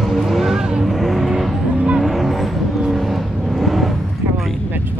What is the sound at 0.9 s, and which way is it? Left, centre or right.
Vehicle, centre.